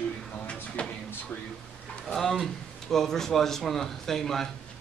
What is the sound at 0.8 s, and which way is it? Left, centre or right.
Drawer open or close, left.